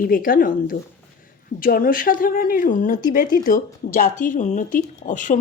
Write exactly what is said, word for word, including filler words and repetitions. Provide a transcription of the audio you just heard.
বিবেকানন্দ। জনসাধারণের উন্নতি ব্যতীত জাতির উন্নতি অসম্ভব।